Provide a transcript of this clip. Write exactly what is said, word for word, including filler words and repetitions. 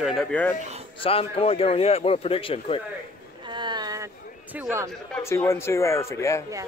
Turned up your head. Sam, come on, go on, yeah. What a prediction, quick. Uh, two one. two one to Hereford, yeah? Yeah.